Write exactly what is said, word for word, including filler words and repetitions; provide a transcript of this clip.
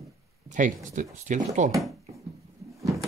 Hey, st- still too tall.